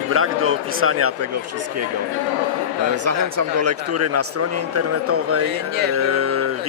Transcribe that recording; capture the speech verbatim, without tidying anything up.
Brak do opisania tego wszystkiego. E, Zachęcam do lektury na stronie internetowej. E,